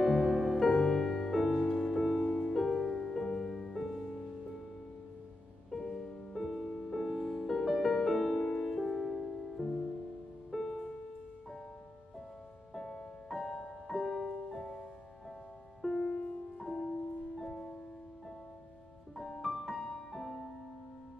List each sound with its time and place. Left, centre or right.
0.0 s music: centre
0.7 s music: centre
1.7 s music: centre
5.7 s music: centre
8.4 s music: centre
8.8 s music: centre
10.5 s music: centre
12.7 s music: centre
19.1 s music: centre